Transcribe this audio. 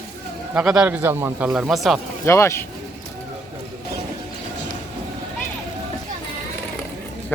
Ne kadar güzel mantarlar. Masal yavaş.